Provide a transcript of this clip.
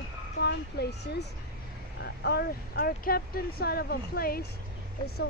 Farm places are kept inside of a place. So.